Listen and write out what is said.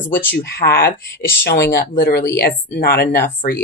What you have is showing up literally as not enough for you.